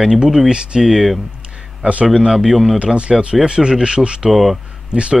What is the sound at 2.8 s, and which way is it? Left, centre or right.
Speech, right.